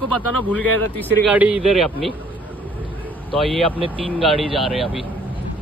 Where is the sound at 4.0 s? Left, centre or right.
Centre.